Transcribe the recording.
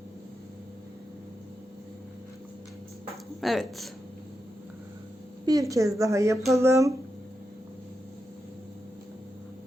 Evet. Bir kez daha yapalım.